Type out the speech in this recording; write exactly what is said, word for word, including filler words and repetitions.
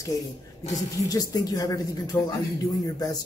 Skating. Because if you just think you have everything controlled, are you doing your best?